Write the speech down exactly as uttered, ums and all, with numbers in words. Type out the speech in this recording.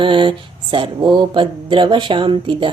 सर्वोपद्रवशान्तिदः।